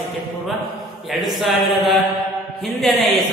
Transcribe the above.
ಪೂರ್ವ 2000 ಹಿಂದೆನೇ ಈ.